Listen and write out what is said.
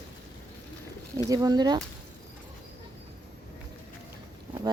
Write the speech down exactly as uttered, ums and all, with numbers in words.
এই যে বন্ধুরা, আবার।